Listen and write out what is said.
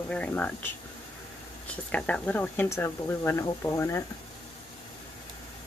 Very much. It's just got that little hint of blue and opal in it.